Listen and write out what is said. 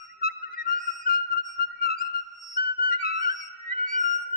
(no speech)